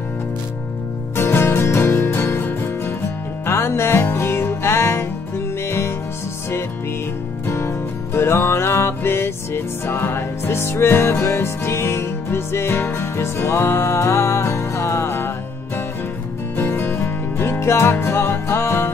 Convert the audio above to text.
And I met you at the Mississippi, but on opposite sides. This river's deep as it is wide. And you got caught up.